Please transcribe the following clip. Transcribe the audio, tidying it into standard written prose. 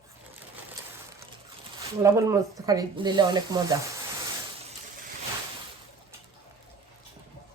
লবণ মরিচ খালি দিলে অনেক মজা।